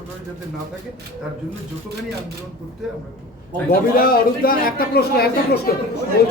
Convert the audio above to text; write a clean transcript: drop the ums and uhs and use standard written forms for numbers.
যাতে না থাকে তার জন্য যতখানি আন্দোলন করতে আমরা করব। ববিদা, অরূপদা, একটা প্রশ্ন, একটা প্রশ্ন।